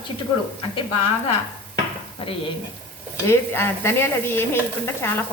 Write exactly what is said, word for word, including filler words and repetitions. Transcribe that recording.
చిటుకుడు అంటే బాగా మరి ఏ ధనియాలు అది ఏమి వేయకుండా చాలా.